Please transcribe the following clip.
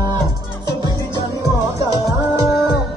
So pretty Johnny Walker.